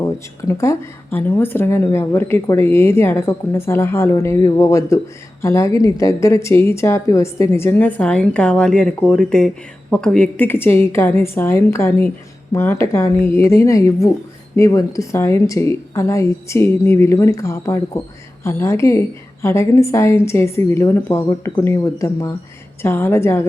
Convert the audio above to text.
కనుక అనవసరంగా నువ్వు ఎవరికి కూడా ఏది అడగకుండా సలహాలు అనేవి ఇవ్వవద్దు. అలాగే నీ దగ్గర చేయి చాపి వస్తే నిజంగా సాయం కావాలి అని కోరితే ఒక వ్యక్తికి చేయి కానీ సాయం కానీ మాట కానీ ఏదైనా ఇవ్వు, నీ వంతు సాయం చెయ్యి. అలా ఇచ్చి నీ విలువని కాపాడుకో. అలాగే అడగని సాయం చేసి విలువను పోగొట్టుకునే వద్దమ్మా, చాలా జాగ్రత్త.